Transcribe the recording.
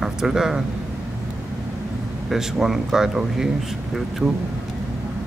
After that, there's one guide over here, little two.